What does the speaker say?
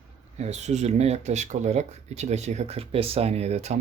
Evet, süzülme yaklaşık olarak 2 dakika 45 saniyede tam.